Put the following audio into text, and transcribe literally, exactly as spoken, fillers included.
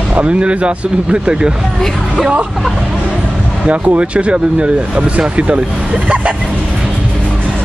Aby měli zásoby plitek, jo? Jo. Nějakou večeři, aby měli, aby se nachytali.